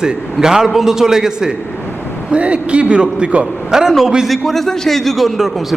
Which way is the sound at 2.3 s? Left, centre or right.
Right.